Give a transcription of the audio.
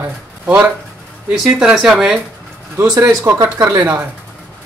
है और इसी तरह से हमें दूसरे इसको कट कर लेना है।